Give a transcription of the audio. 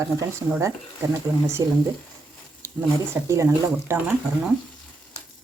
பாருங்கள் ஃப்ரெண்ட்ஸ், நம்மளோட கருணக்கிழங்கு மசியல் வந்து இந்த மாதிரி சட்டியில் நல்லா ஒட்டாமல் வரணும்.